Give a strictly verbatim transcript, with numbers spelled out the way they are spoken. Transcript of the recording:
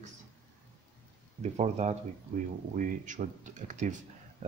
Before that, we, we, we should active.